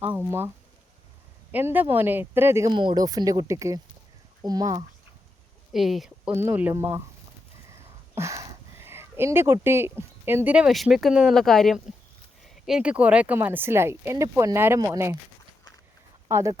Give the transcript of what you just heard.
ആ ഉമ്മ. എന്താ മോനെ ഇത്രയധികം മൂഡ് ഓഫിന്റെ കുട്ടിക്ക്? ഉമ്മ, ഏയ് ഒന്നുമില്ലമ്മ. എന്റെ കുട്ടി എന്തിനാ വിഷമിക്കുന്നതെന്നുള്ള കാര്യം എനിക്ക് കുറേയൊക്കെ മനസ്സിലായി. എന്റെ പൊന്നാര മോനെ, അതൊക്കെ.